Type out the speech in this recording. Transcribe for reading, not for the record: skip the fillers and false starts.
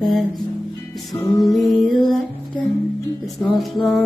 Past is only a lifetime, that's not long.